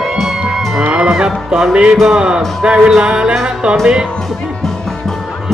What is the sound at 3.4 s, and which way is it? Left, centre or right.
Speech, right.